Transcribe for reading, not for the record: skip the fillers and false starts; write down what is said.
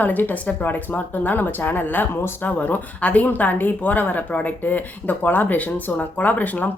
Tested products மட்டும்தான் நம்ம சேனலில் மோஸ்ட்டாக வரும். அதையும் தாண்டி போகிற வர ப்ராடக்ட்டு, இந்த கொலாபரேஷன், ஸோ நான் கொலாபரேஷன்லாம்.